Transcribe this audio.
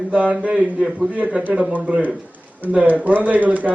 இந்த ஆண்டு இங்கே புதிய கட்டிடம் ஒன்று இந்த குழந்தைகளுக்காக.